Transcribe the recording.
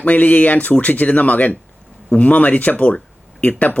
Mail ചെയ്യാൻ സൂക്ഷിച്ചിരുന്ന മകൻ ഉമ്മ മരിച്ചപ്പോൾ ഇട്ട.